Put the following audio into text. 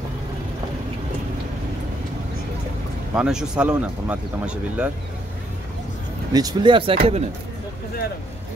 Mana shu saloni, hurmatli tomoshabinlar. Necha pul deyapsiz aka buni? 9,5.